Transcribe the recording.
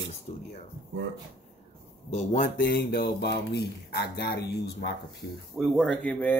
In the studio. Right. But one thing though about me, I gotta use my computer. We working, man.